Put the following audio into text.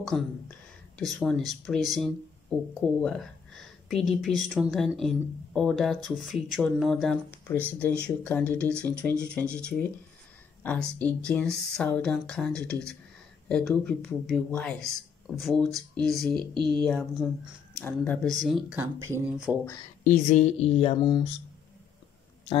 This one is praising Okowa. PDP stronger in order to feature northern presidential candidates in 2023 as against southern candidates. Edo people be wise. Vote Ize Iyamu. Another person campaigning for Ize Iyamu.